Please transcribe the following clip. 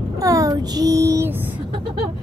Oh, jeez.